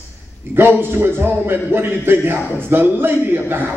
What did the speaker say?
He goes to his home, and what do you think happens? The lady of the house.